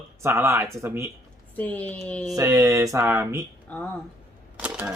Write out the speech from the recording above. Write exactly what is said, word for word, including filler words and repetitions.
สาหร่ายเซซามิ เซ เซซามิ อ๋อ อ่า